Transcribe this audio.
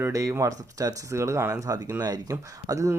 WhatsApp സ്റ്റാറ്റസുകൾ കാണാൻ സാധിക്കുന്നതായിരിക്കും. അതിൽ.